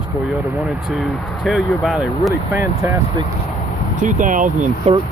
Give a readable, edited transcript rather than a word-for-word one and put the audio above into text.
Toyota wanted to tell you about a really fantastic 2013.